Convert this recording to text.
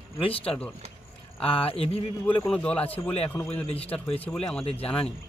Register দল। আর ABVP বলে কোনো দল আছে বলে এখনও পর্যন্ত রেজিস্টার হয়েছে বলে আমাদের জানা নেই।